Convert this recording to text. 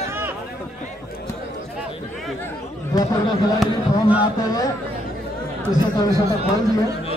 जयपुर के खिलाड़ी भी फॉर्म में आते हुए इसे तो खोल दिए।